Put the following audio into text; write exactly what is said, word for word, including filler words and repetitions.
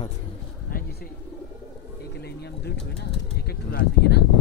नहीं, जैसे एक लाइनिया में दो ठो है ना, एक एक ठो रात है ना।